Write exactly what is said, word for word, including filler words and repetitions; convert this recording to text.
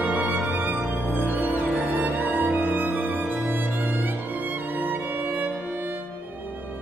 (no speech)